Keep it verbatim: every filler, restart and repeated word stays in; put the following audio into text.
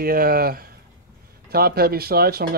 Uh, top heavy side, so I'm